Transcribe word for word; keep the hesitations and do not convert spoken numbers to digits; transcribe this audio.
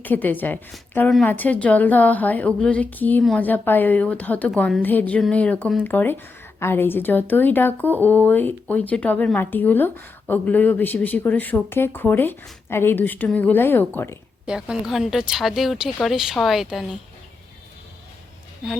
খেতে চায়, কারণ মাছের জল দেওয়া হয়, ওগুলো যে কী মজা পায়, ওই ও হয়তো গন্ধের জন্য এরকম করে। আর এই যে যতই ডাকো ওই ওই যে টবের মাটিগুলো, ওগুলোই ও বেশি বেশি করে শোকে খোঁড়ে, আর এই দুষ্টুমিগুলাই ও করে। এখন ঘন্ট ছাদে উঠে করে শয়তানি।